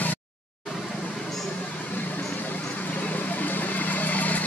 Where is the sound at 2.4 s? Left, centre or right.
Left.